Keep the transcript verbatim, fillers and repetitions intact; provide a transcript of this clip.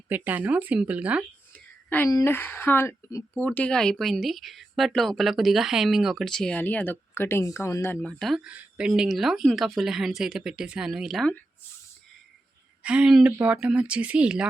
పెట్టాను సింపుల్గా. And hall పూర్తిగా అయిపోయింది. బట్ లోపల కొద్దిగా హైమింగ్ ఒకటి చేయాలి, అదొక్కటి ఇంకా ఉందన్నమాట పెండింగ్లో. ఇంకా ఫుల్ హ్యాండ్స్ అయితే పెట్టేశాను ఇలా. అండ్ బాటమ్ వచ్చేసి ఇలా.